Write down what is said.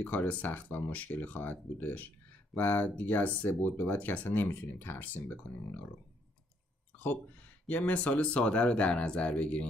کار سخت و مشکلی خواهد بودش و دیگه از سه بعد به بعد که اصلا نمی‌تونیم ترسیم بکنیم اونا رو. خب، یه مثال ساده رو در نظر بگیریم.